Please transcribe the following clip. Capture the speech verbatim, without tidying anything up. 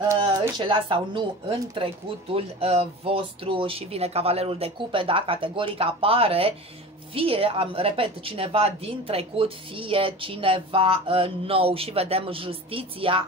Înșelat sau nu în trecutul uh, vostru. Și vine cavalerul de cupe, da, categoric apare fie, am, repet, cineva din trecut, fie cineva uh, nou. Și vedem justiția.